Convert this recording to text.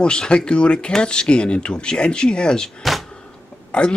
Almost like doing a CAT scan into them. She has, I